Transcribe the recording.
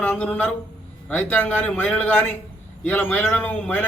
అందరూ ఉన్నారు. రైతాంగం కానీ మహిళలు కానీ ఇలా మహిళలను మహిళ.